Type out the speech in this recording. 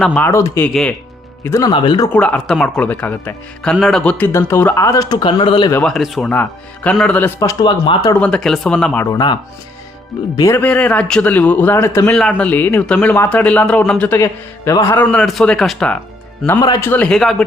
ಮಾಡೋದು ಹೇಗೆ, ಇದನ್ನು ನಾವೆಲ್ಲರೂ ಕೂಡ ಅರ್ಥ ಮಾಡ್ಕೊಳ್ಬೇಕಾಗತ್ತೆ. ಕನ್ನಡ ಗೊತ್ತಿದ್ದಂಥವ್ರು ಆದಷ್ಟು ಕನ್ನಡದಲ್ಲೇ ವ್ಯವಹರಿಸೋಣ, ಕನ್ನಡದಲ್ಲೇ ಸ್ಪಷ್ಟವಾಗಿ ಮಾತಾಡುವಂಥ ಕೆಲಸವನ್ನು ಮಾಡೋಣ. ಬೇರೆ ಬೇರೆ ರಾಜ್ಯದಲ್ಲಿ, ಉದಾಹರಣೆ ತಮಿಳುನಾಡಿನಲ್ಲಿ ನೀವು ತಮಿಳು ಮಾತಾಡಿಲ್ಲ ಅಂದ್ರೆ ಅವ್ರು ನಮ್ಮ ಜೊತೆಗೆ ವ್ಯವಹಾರವನ್ನು ನಡೆಸೋದೇ ಕಷ್ಟ. ನಮ್ಮ ರಾಜ್ಯದಲ್ಲಿ ಹೇಗಾಗ್ಬಿಟ್ಟು.